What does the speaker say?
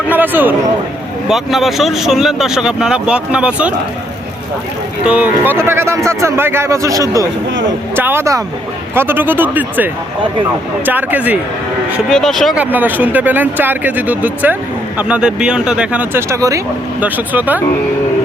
বকনা বাছুর, বকনা বাছুর শুনলেন দর্শক আপনারা, বকনা বাছুর। তো কত টাকা দাম চাচ্ছেন ভাই গাই বাছুর শুদ্ধ? চাওয়া দাম। কতটুকু দুধ দিচ্ছে? 4 কেজি। সুপ্রিয় দর্শক আপনারা শুনতে পেলেন 4 কেজি দুধ দিচ্ছে। আপনাদের বিয়নটা দেখানোর চেষ্টা করি দর্শক শ্রোতা।